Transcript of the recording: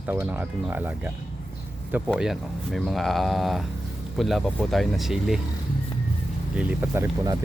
Katawan ng ating mga alaga. Ito po, ayan oh, may mga punla pa po tayo ng sili. Lilipat na rin po natin.